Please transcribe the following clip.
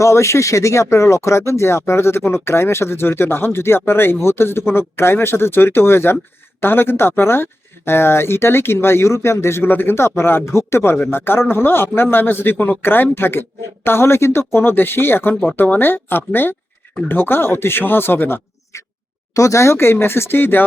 তো অবশ্যই সেদিকে আপনারা লক্ষ্য রাখবেন যে আপনারা যাতে কোনো ক্রাইমের সাথে জড়িত না হন। যদি আপনারা এই মুহূর্তে যদি কোনো ক্রাইমের সাথে জড়িত হয়ে যান, তাহলে কিন্তু আপনারা ইটালি কিংবা ইউরোপিয়ান দেশগুলোতে কিন্তু আপনারা আর ঢুকতে পারবেন না। কারণ হলো আপনার নামে যদি কোনো ক্রাইম থাকে, তাহলে কিন্তু কোনো দেশেই এখন বর্তমানে আপনি ঢোকা অতি সহজ হবে না। তো যাই হোক, এই মেসেজটি দেওয়া।